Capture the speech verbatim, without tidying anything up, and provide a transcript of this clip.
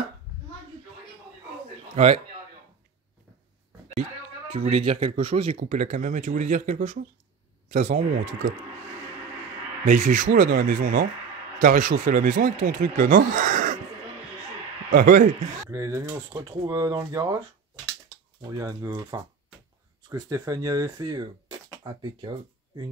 Moi, du poulet coco. Ouais. Oui. Tu voulais dire quelque chose? J'ai coupé la caméra, mais tu voulais dire quelque chose? Ça sent bon en tout cas. Mais il fait chaud là dans la maison, non? T'as réchauffé la maison avec ton truc là, non? Ah ouais? Les amis, on se retrouve dans le garage. On vient de... Enfin, ce que Stéphanie avait fait, euh, impeccable. Une